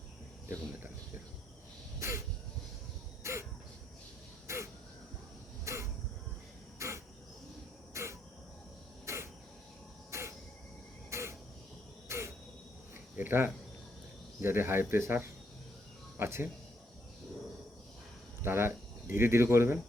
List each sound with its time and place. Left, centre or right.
2.0 s throat clearing: right
3.2 s a sound: right
4.4 s caw: right
5.6 s a sound: right
6.7 s crow: right
10.1 s a sound: right
11.1 s crow: right
13.1 s cricket: right
14.4 s speech: right
18.4 s speech: right